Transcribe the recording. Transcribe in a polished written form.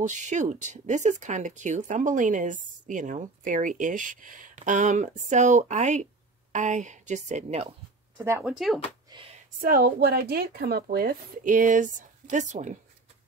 Shoot, this is kind of cute. Thumbelina is, you know, fairy-ish. So I just said no to that one too. So what I did come up with is this one.